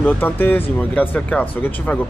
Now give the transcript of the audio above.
Ottantesimo, e grazie al cazzo che ci fai con